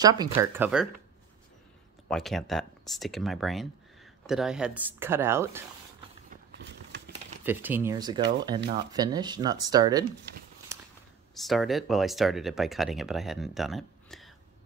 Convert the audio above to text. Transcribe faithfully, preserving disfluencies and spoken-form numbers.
Shopping cart cover. Why can't that stick in my brain? That I had cut out fifteen years ago and not finished, not started. Started, well, I started it by cutting it, but I hadn't done it.